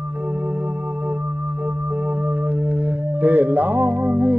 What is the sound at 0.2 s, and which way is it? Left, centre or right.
Music, right.